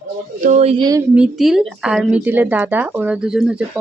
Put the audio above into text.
তো ওই যে মিতিল আর মিতিলের দাদা, ওরা দুজন হচ্ছে।